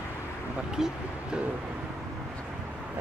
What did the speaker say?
Un barquito.